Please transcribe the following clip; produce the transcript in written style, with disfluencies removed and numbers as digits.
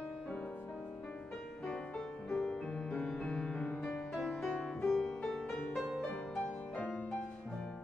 (no speech)